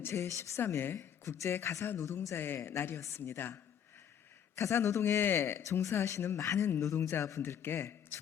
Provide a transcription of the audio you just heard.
제13회 국제가사노동자의 날이었습니다. 가사노동에 종사하시는 많은 노동자분들께